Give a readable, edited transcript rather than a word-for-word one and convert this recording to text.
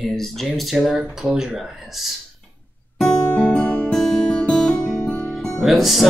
Is James Taylor, Close Your Eyes. Well, the